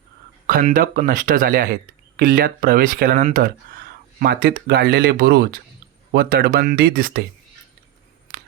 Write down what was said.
खंदक नष्ट झाले आहेत. किल्ल्यात प्रवेश केल्यानंतर मातीत गाडलेले बुरुज व तटबंदी दिसते.